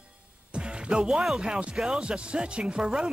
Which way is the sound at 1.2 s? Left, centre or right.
Centre.